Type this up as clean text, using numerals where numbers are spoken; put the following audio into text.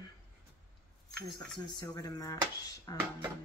I just got some silver to match.